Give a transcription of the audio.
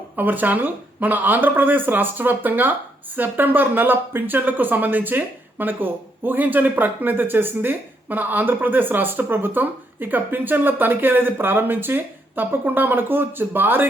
Our channel. మన ఆంధ్రప్రదేశ్ రాష్ట్ర వ్యాప్తంగా సెప్టెంబర్ నెల పింఛన్లకు సంబంధించి మనకు ఊహించని ప్రకటన అయితే చేసింది మన ఆంధ్రప్రదేశ్ రాష్ట్ర ప్రభుత్వం. ఇక పింఛన్ల తనిఖీ అనేది ప్రారంభించి తప్పకుండా మనకు భారీ